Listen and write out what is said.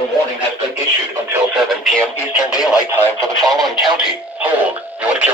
Warning has been issued until 7 p.m. Eastern Daylight Time for the following county: Polk, North Carolina.